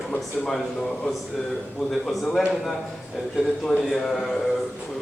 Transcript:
Максимально буде озеленена територія.